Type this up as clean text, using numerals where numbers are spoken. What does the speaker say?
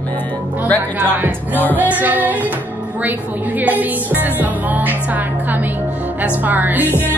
Man. Oh my Record dropping tomorrow. So grateful, you hear me? This is a long time coming as far as